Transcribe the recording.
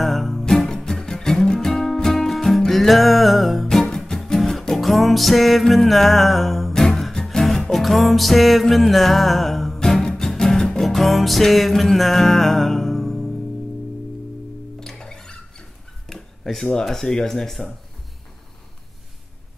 Love, oh come save me now. Oh come save me now. Oh come save me now. Thanks a lot. I'll see you guys next time.